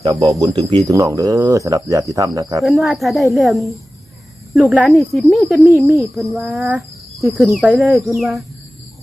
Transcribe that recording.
จะบอกบุญถึงพี่ถึงน้องเด้อสำหรับญาติธรรมนะครับ เพิ่นว่าถ้าได้แล้วนี่ ลูกหลานนี่สิมีแต่มีเพิ่นว่าสิขึ้นไปเลยเพิ่นว่า